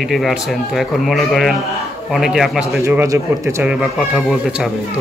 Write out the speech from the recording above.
ইউটিউবে আসছেন, তো এখন মনে করেন অনেকে আপনার সাথে যোগাযোগ করতে চাবে বা কথা বলতে চাবে, তো।